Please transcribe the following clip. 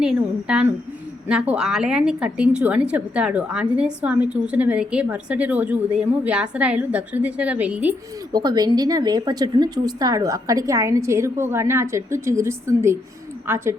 నేను ఉంటాను, నాకు ఆలయాన్ని కట్టించు అని చెబుతాడు. ఆంజనేయ స్వామి సూచన మేరకే మరుసటి రోజు ఉదయము వ్యాసరాయలు దక్షిణ దిశగా వెళ్ళి ఒక వెండిన వేప చెట్టును చూస్తాడు. అక్కడికి ఆయన చేరుకోగానే ఆ చెట్టు చిగురిస్తుంది. ఆ చెట్టు.